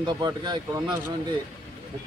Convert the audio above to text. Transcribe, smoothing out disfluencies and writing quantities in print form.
పాటుగా ఇక్కడ ఉన్నటువంటి